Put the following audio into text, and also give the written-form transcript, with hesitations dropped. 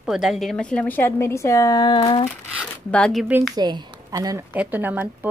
Po, dahil hindi naman sila masyado mahilig sa Baguio beans eh. Ano, eto naman po.